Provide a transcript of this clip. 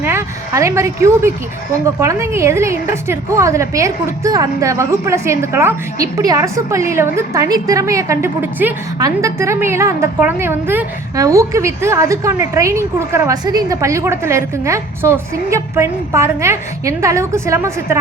அதே மாதிரி கியூபிக், உங்கள் குழந்தைங்க எதில் இன்ட்ரெஸ்ட் இருக்கோ அதில் பேர் கொடுத்து அந்த வகுப்பில் சேர்ந்துக்கலாம். இப்படி அரசு பள்ளியில் வந்து தனித்திறமையை கண்டுபிடிச்சி அந்த திறமையில அந்த குழந்தைய வந்து ஊக்குவித்து அதுக்கான ட்ரைனிங் கொடுக்குற வசதி இந்த பள்ளிக்கூடத்தில் இருக்குங்க. ஸோ சிங்கப்பெண் பாருங்கள் எந்த அளவுக்கு சிலம்பம்.